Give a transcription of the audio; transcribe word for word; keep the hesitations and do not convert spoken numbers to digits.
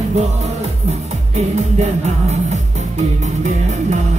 Wolken in der Nacht, in der Nacht.